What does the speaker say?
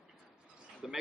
The